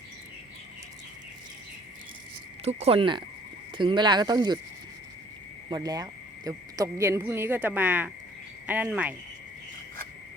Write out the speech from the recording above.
ทุกคนน่ะ ถึงเวลาก็ต้องหยุด หมดแล้ว เดี๋ยวตกเย็นพรุ่งนี้ก็จะมา อันนั้นใหม่